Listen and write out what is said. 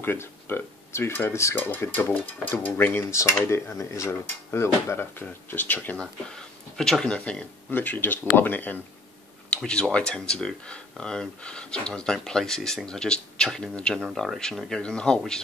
Good, but to be fair, this has got like a double ring inside it, and it is a little bit better for just chucking the thing in, literally just lobbing it in, which is what I tend to do. Sometimes I don't place these things, I just chuck it in the general direction that it goes in the hole, which is